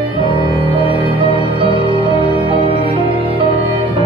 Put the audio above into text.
(no speech)